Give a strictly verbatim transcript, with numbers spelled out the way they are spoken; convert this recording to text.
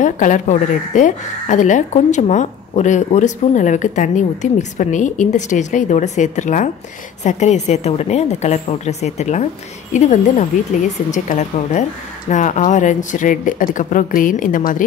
Colour powder எடுத்து அதில் கொஞ்சமாக ஒரு ஒரு ஸ்பூன் அளவுக்கு தண்ணி ஊற்றி மிக்ஸ் பண்ணி இந்த ஸ்டேஜில் இதோட சேர்த்துடலாம். சர்க்கரையை சேர்த்த உடனே அந்த கலர் பவுடரை சேர்த்துடலாம். இது வந்து நான் வீட்டிலையே செஞ்ச கலர் பவுடர். நான் ஆரஞ்சு, ரெட், அதுக்கப்புறம் க்ரீன் இந்த மாதிரி.